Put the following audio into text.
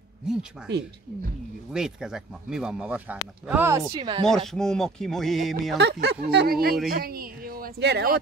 Nincs más. Nincs. Vétkezek ma. Mi van ma vasárnap? Az simán. Morsmúma kimohémian kipúri. Sanyi, jó, ezt Gyere, ott.